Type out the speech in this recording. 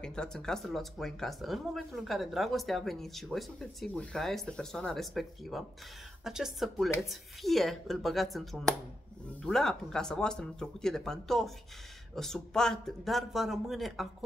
Intrați în casă, îl luați cu voi în casă. În momentul în care dragostea a venit și voi sunteți siguri că aia este persoana respectivă, acest săculeț fie îl băgați într-un dulap în casa voastră, într-o cutie de pantofi, sub pat, dar va rămâne acolo.